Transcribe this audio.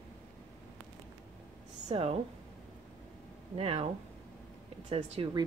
So now it says to